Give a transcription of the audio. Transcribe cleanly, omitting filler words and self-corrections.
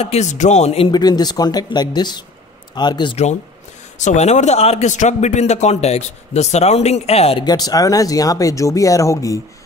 Arc is drawn in between this contact like this. Arc is drawn. So whenever the arc is struck between the contacts, the surrounding air gets ionized. यहाँ पे जो भी air होगी,